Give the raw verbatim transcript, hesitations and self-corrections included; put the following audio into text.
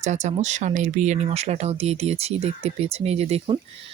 চা চামচ শানের বিরিয়ানি মশলাটাও দিয়ে দিয়েছি, দেখতে পেয়েছেন। এই যে দেখুন।